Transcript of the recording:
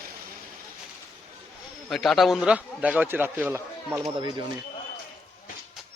Tata বন্ধুরা, দেখা হচ্ছে রাত্রিবেলা মালমাতা ভিডিও নিয়ে।